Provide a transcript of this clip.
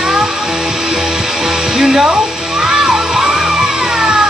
You know?